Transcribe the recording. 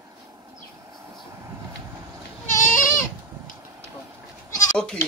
Okay.